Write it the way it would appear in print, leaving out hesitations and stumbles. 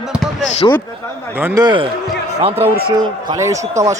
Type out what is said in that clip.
Şut döndü. Santra vuruşu. Kaleye şutla baş.